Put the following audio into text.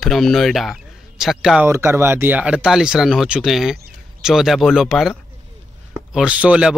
From Noida, छक्का और करवा दिया। 48 रन हो चुके हैं 14 बॉलों पर और 16।